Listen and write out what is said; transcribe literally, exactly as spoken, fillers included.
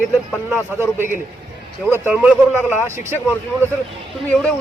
घेतले, पन्नास हजार रुपये गेले. एवढं तळमळ करू लागला शिक्षक माणूस. मी म्हणलं, सर, तुम्ही एवढे.